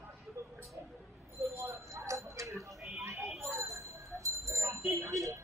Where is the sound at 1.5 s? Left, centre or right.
Right.